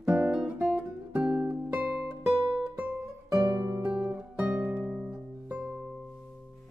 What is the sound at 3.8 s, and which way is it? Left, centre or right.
Guitar, centre.